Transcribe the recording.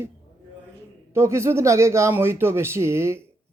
তো কিছুদিন আগে ঘাম হইতো বেশি।